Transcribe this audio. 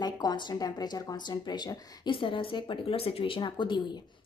Like constant temperature, constant pressure, इस तरह से एक पर्टिकुलर सिचुएशन आपको दी हुई है।